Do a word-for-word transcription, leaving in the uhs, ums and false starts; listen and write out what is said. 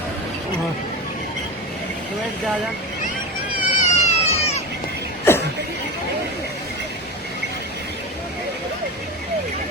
তো যাওয়া যাক।